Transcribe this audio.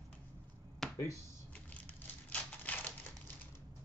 Base.